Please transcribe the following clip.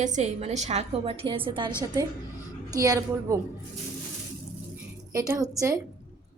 মানে শাকও পাঠিয়েছে তার সাথে, কি আর বলবো। এটা হচ্ছে।